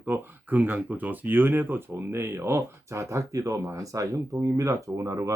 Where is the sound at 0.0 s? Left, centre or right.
Right.